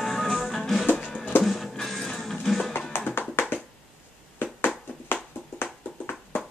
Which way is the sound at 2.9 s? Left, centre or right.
Left.